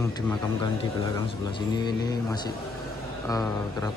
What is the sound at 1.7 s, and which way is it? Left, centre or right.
Speech, centre.